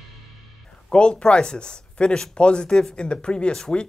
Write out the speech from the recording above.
Gold prices finished positive in the previous week.